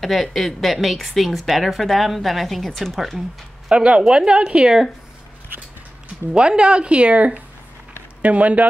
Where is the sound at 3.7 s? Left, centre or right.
Right.